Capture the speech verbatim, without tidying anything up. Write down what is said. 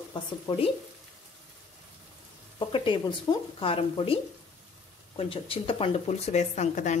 పసుపు పొడి, ఒక టేబుల్ స్పూన్ కారం పొడి, కొంచెం చింతపండు పులుసు వేస్తాం కదండి.